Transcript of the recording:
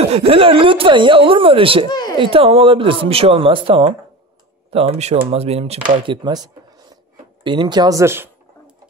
Neler lütfen ya, olur mu öyle şey? Tamam alabilirsin, bir şey olmaz, tamam. Tamam, bir şey olmaz, benim için fark etmez. Benimki hazır.